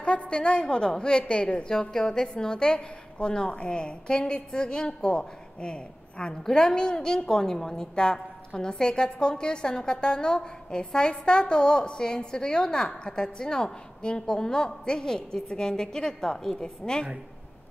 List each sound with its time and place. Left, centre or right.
0.0 s a woman's voice: left